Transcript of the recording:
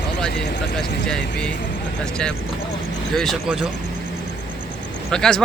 હાલો, આજે પ્રકાશની ચાય પી. પ્રકાશ ચાય જોઈ શકો છો. પ્રકાશ.